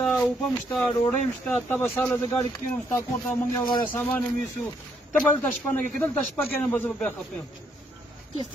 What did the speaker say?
اوبه هم شته، ډوډۍ هم شته. ته به سهار له زه ګاډي کې کښېنم، ستا کور ته موږ یو ګاډی سامان هم یوسو. ته به دلته شپه نه کوې، که دلته شپه کوې نو به زه به بیا خفه یم.